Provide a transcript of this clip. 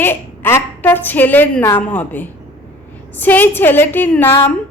একটা ছেলের নাম হবে। সেই ছেলেটির নাম।